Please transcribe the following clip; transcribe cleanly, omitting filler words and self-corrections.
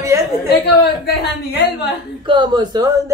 Es como de San Miguel, va. Como son.